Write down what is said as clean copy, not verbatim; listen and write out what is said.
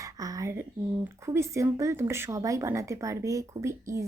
আর খুবই সিম্পল, তোমরা সবাই বানাতে পারবে, খুবই ইজি।